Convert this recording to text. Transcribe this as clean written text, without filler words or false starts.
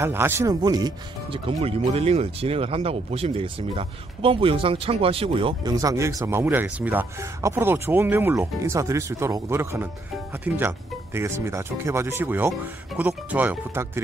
잘 아시는 분이 이제 건물 리모델링을 진행을 한다고 보시면 되겠습니다. 후반부 영상 참고하시고요. 영상 여기서 마무리하겠습니다. 앞으로도 좋은 매물로 인사드릴 수 있도록 노력하는 하팀장 되겠습니다. 좋게 봐주시고요. 구독, 좋아요 부탁드립니다.